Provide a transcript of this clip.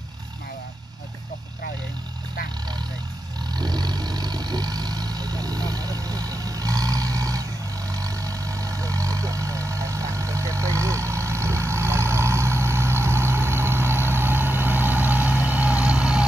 ស្មៅឲ្យទៅកោះទៅក្រោយឯងតាំងទៅដី ទៅបាត់តាមអត់ទៅប្រាំងទៅទៅរួច។